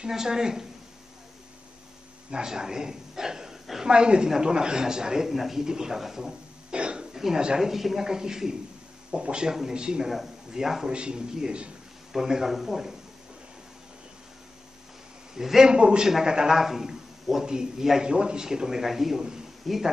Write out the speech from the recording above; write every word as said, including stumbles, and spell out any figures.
Ναζαρέτ. Ναζαρέτ. Μα είναι δυνατόν από τη Ναζαρέτ να βγει τίποτα αγαθό; Η Ναζαρέτ είχε μια κακή φήμη, όπως έχουν σήμερα διάφορες συνοικίες των μεγαλοπόλεων. Δεν μπορούσε να καταλάβει ότι η αγιότης και το μεγαλείον ήταν